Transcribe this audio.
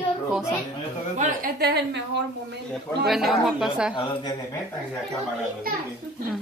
Cosa. Bueno, este es el mejor momento. Bueno, vamos a pasar. A donde le metan esa cámara lo sigue.